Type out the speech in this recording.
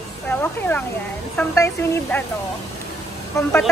Well, okay lang yan. Sometimes we need, ano, pampata.